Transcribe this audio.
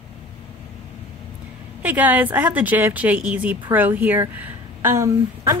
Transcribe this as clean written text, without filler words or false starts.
Hey guys, I have the JFJ Easy Pro here. I'm